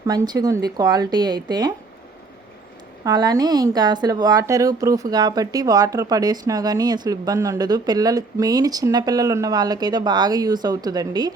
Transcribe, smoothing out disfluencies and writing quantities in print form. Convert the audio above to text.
మంచిగా ఉంది క్వాలిటీ అయితే. అలానే ఇంకా అసలు వాటర్ ప్రూఫ్ కాబట్టి వాటర్ పడేసినా కానీ అసలు ఇబ్బంది ఉండదు. పిల్లలు మెయిన్ చిన్నపిల్లలు ఉన్న వాళ్ళకైతే బాగా యూస్ అవుతుందండి.